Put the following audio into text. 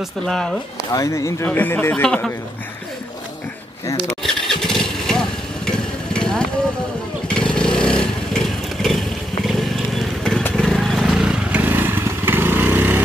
जस्तो लाग्यो। होइन, इन्टरभ्यू नै लिँदै गरेको।